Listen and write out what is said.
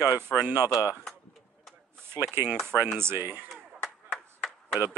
Go for another flicking frenzy with a